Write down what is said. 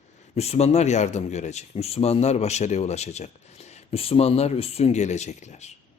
Müslümanlar yardım görecek. Müslümanlar başarıya ulaşacak. Müslümanlar üstün gelecekler.